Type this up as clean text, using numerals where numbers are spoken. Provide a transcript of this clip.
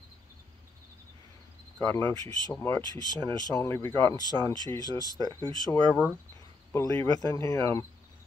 God loves you so much, he sent his only begotten Son, Jesus, that whosoever believeth in him